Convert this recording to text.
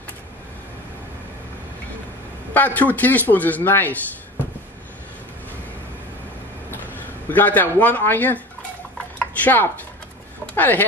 About 2 teaspoons is nice. We got that one onion chopped, about a